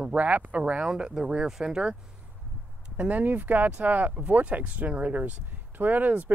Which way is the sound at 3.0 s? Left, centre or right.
Right.